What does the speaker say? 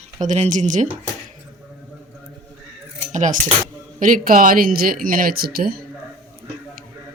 15 inch elastic, ഒരു 1/4 inch ഇങ്ങനെ വെച്ചിട്ട്.